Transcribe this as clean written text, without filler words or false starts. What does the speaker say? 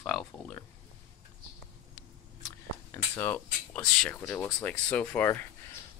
File folder. And so let's check what it looks like so far.